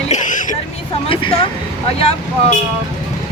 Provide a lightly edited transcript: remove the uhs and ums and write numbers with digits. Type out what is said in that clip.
तर मी समस्त या.